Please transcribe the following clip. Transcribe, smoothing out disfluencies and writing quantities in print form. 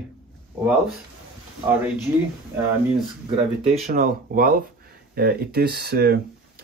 Valves. RAG means gravitational valve. It is.